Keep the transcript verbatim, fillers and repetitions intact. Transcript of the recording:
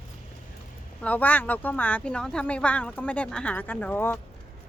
เราว่างเราก็มาพี่น้องถ้าไม่ว่างเราก็ไม่ได้มาหากันหรอก